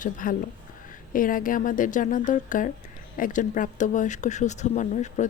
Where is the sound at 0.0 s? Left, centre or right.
Left.